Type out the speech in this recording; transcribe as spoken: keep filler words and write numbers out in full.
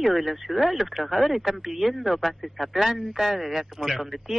De la ciudad, los trabajadores están pidiendo pase esa planta desde hace un montón de tiempo.